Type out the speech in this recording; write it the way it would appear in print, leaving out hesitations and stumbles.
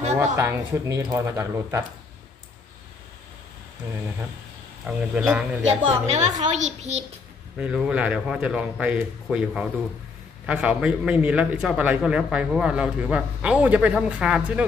เพราะว่าตังค์ชุดนี้ทอนมาจากโลตัส นี่นะครับ เอาเงินไปล้างเนี่ยเหลื อย่าบอกนะว่าเขาหยิบผิด ไม่รู้ล่ะเดี๋ยวพ่อจะลองไปคุยกับเขาดู ถ้าเขาไม่มีรับผิดชอบอะไรก็แล้วไปเพราะว่าเราถือว่า เอ้าอย่าไปทำขาดสินะ